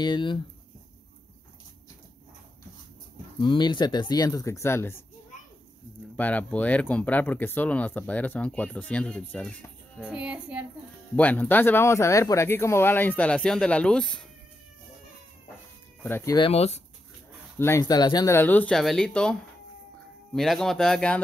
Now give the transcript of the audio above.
1700 quetzales para poder comprar, porque solo en las tapaderas se van 400 quetzales. Sí, es cierto. Bueno, entonces vamos a ver por aquí cómo va la instalación de la luz. Por aquí vemos la instalación de la luz, Chabelito. Mira cómo te va quedando.